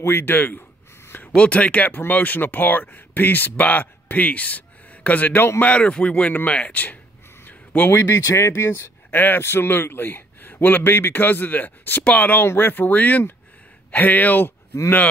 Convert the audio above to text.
We do. We'll take that promotion apart piece by piece. Because it don't matter if we win the match. Will we be champions? Absolutely. Will it be because of the spot-on refereeing? Hell no.